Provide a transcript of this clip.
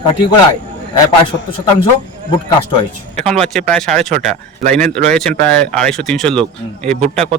কাটিগড়ায় প্রায় 70% vote cast হয়েছে। এখন বাজছে প্রায় 6:30, লাইনে রয়েছেন প্রায় 250-300 লোক। এই ভোটটা কত?